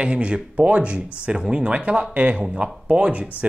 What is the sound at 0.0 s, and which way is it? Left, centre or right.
Speech, right.